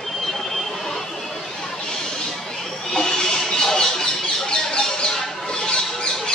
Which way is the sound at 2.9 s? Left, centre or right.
Left.